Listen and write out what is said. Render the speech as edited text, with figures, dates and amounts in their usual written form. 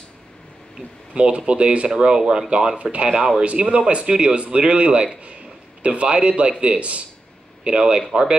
multiple days in a row where I'm gone for 10 hours, even though my studio is literally like divided like this, you know, like our